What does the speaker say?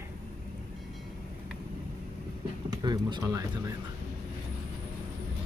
Mvuhˇ shawˉ la caˇ leh.